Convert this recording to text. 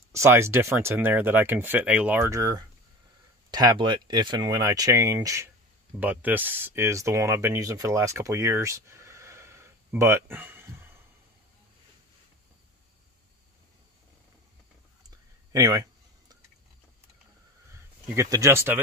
size difference in there that I can fit a larger tablet if and when I change. But this is the one I've been using for the last couple years. But anyway, you get the gist of it.